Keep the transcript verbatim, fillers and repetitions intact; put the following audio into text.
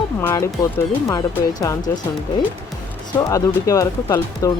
మాడిపోతుంది, మాడిపోయే ఛాన్సెస్ ఉంటాయి. సో అది ఉడికే వరకు కలుపుతూ.